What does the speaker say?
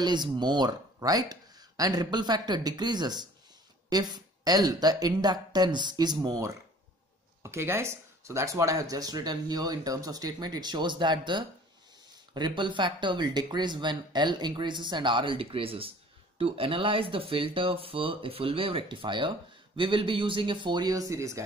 Is more, right? And ripple factor decreases if L, the inductance, is more. Okay guys, so that's what I have just written here in terms of statement. It shows that the ripple factor will decrease when L increases and RL decreases. To analyze the filter for a full wave rectifier, we will be using a Fourier series, guys.